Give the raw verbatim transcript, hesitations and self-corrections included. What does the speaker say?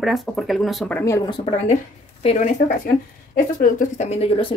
O porque algunos son para mí, algunos son para vender. Pero en esta ocasión, estos productos que están viendo yo los